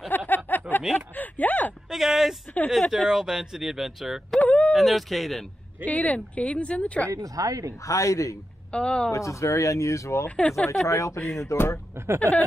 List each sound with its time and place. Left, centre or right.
0.1 s a sound: left
1.9 s a sound: centre
2.9 s speech: centre
4.4 s speech: centre
4.7 s speech: centre
5.9 s speech: left
7.1 s a woman's voice: right
7.8 s speech: left
8.7 s speech: centre
9.1 s speech: left
10.2 s speech: centre
10.9 s speech: left
11.9 s speech: right